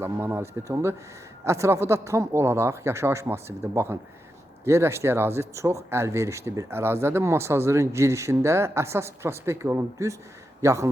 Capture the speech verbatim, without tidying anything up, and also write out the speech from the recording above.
Monolit betondur. Ətrafı da tam olaraq yaşayış massividir. Baxın, yerləşdiyi ərazi çox əlverişli bir ərazidədir. Masazırın girişində əsas prospekt yolun düz yaxınlığında.